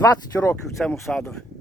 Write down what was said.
20 років цьому саду.